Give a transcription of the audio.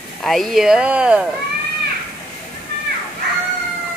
哎呀！